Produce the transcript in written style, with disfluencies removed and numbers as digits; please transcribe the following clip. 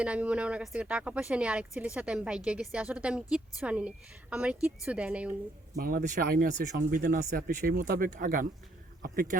আমি মনে হয় ওনার কাছ থেকে টাকা পয়সা নিয়ে আরেক ছেলের সাথে আমি ভাইগে গেছি। আসলে তো আমি কিচ্ছু আনিনি, আমার কিচ্ছু দেয় নাই উনি। বাংলাদেশে আইন আছে, সংবিধান আছে, আপনি সেই মোতাবেক আগান। আপনি কেন?